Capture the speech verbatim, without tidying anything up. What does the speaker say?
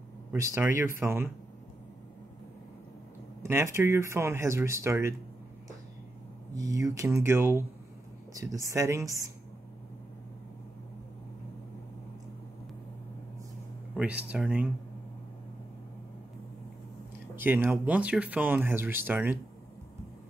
Restart your phone. And after your phone has restarted, you can go to the settings, restarting. Okay, now once your phone has restarted,